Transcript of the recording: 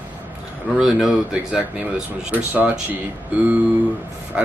I don't really know the exact name of this one. Versace Ooh, I